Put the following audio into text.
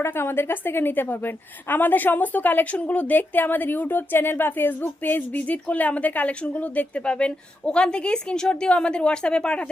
Product আমাদের কাছ থেকে নিতে পারবেন। আমাদের সমস্ত কালেকশনগুলো দেখতে আমাদের ইউটিউব চ্যানেল বা Facebook page visit করলে আমাদের কালেকশনগুলো দেখতে পাবেন। ওখান থেকে স্ক্রিনশট দিয়েও আমাদের হোয়াটসঅ্যাপে পাঠাতে।